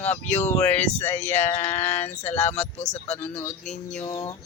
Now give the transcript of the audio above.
Mga viewers, ayan. Salamat po sa panonood ninyo.